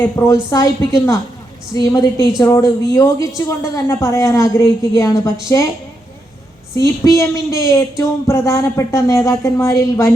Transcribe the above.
പ്രോത്സാഹിപ്പിക്കുന്ന ശ്രീമതി ടീച്ചറോട് വിയോഗിച്ചുകൊണ്ട് തന്നെ പറയാൻ ആഗ്രഹിക്കുകയാണ്. പക്ഷേ CPM-ന്റെ ഏറ്റവും പ്രധാനപ്പെട്ട നേതാക്കന്മാരിൽ.